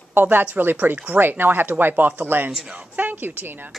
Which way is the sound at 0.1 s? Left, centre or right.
Right.